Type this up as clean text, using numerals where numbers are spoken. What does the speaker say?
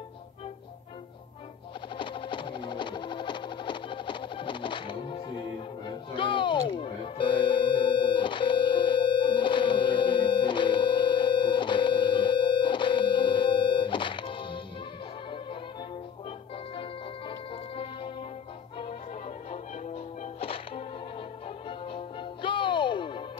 1 2 3 4 หายใจกั้นหายใจอะไรไม่รู้ ไม่ชอบ Whatever you feel is okay. It's okay. Go!